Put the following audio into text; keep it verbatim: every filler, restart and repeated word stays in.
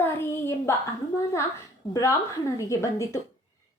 ಎಂಬ ಅನುಮಾನ ಬ್ರಾಹ್ಮಣನಿಗೆ ಬಂದಿತು.